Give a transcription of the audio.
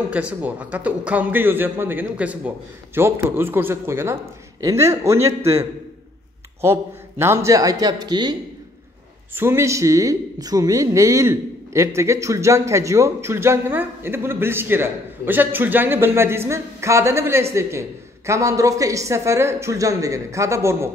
Ukasi bor. Haqiqatda ukamga yozyapman deganda ukasi bor. Javob to'g'ri, o'zi ko'rsatib qo'ygan. Endi 17. Xo'p, Namja aytyaptiki, Sumishi, Sumi neil ertaga chuljan kajiyo. Chuljang nima? Endi buni bilish kerak. O'sha chuljangni bilmadingizmi? Kadani bilasiz lekin. Komandirovka ish safari chuljang degani. Kada bormoq.